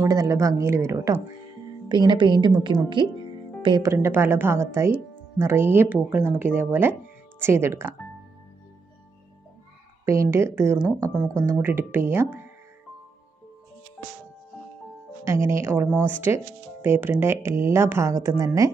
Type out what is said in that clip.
കൂടി നല്ല ഭംഗിയിൽ വരും കേട്ടോ. അപ്പോൾ ഇങ്ങനെ പെയിൻറ്റ് മുക്കി മുക്കി പേപ്പറിന്റെ പല ഭാഗത്തായി നിറയെ പൂക്കൾ നമുക്കിതേപോലെ ചെയ്തെടുക്കാം. പെയിൻറ്റ് തീർന്നു, അപ്പോൾ നമുക്കൊന്നും കൂടി ഡിപ്പ് ചെയ്യാം. അങ്ങനെ ഓൾമോസ്റ്റ് പേപ്പറിന്റെ എല്ലാ ഭാഗത്തും തന്നെ.